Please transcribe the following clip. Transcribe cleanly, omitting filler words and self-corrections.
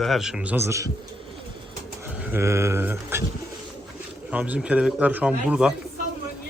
Her şeyimiz hazır. Şu an bizim kelebekler şu an burada.